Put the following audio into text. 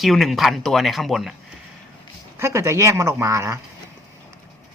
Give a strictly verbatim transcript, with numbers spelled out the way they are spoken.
Q หนึ่งพันตัวเนี่ยข้างบนอะ ถ้าเกิดจะแยกมันออกมานะ